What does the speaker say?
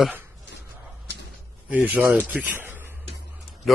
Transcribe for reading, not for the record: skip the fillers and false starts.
İnşa ettik.